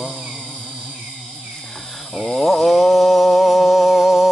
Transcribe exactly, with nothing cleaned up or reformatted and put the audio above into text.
โอ้